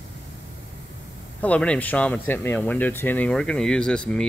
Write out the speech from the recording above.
Hello, my name is Sean with Tintman Window Tinting. We're going to use this